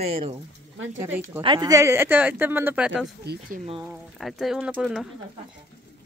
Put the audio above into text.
Pero qué rico. Ah, te mando para todos. Riquísimo. Ahí estoy uno por uno.